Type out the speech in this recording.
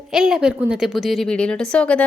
എല്ലാ പേർക്കും ഇന്നത്തെ പുതിയൊരു വീഡിയോയിലോട്ട് സ്വാഗതം.